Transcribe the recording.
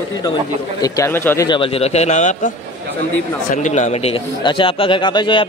00। 913400। क्या नाम है आपका? संदीप नाम। संदीप नाम है, ठीक है। अच्छा, आपका घर कहाँ पर जो है?